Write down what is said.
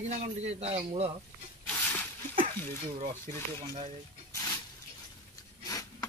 ନା କଣ ଟିକେ ତା ମୂଳ? ଏଇ ଯୋଉ ରସିରେ ଟିକେ ବନ୍ଧା ହେଇଯାଇଛି।